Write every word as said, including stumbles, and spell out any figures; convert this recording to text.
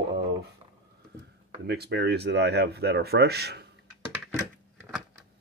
Of the mixed berries that I have that are fresh.